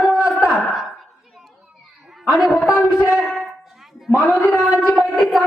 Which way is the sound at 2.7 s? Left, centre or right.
Left.